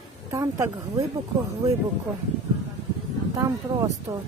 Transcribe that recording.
Там так глибоко-глибоко. Там просто.